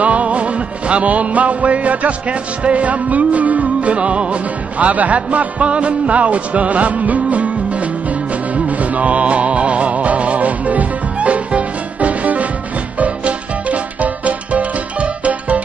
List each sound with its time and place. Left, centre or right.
0.0 s music: right